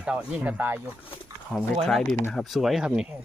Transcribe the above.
เจ้ายิ่งกระตายอยู่ หอมคล้ายๆดินนะครับ สวยครับนี่